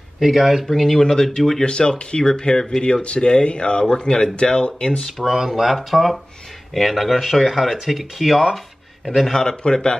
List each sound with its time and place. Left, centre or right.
0.2 s speech: centre
0.7 s speech: centre
1.0 s speech: centre
1.6 s speech: left
5.2 s speech: centre
9.3 s speech: centre
9.6 s speech: left